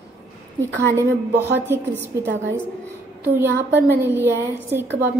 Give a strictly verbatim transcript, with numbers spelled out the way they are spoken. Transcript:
ये खाने में बहुत ही क्रिस्पी था गाइस। तो यहाँ पर मैंने लिया है सीख कबाब।